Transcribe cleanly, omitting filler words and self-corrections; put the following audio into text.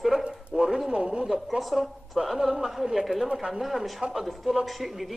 و already موجودة بكثرة، فأنا لما هاجي اكلمك عنها مش هبقى ضفت لك شيء جديد.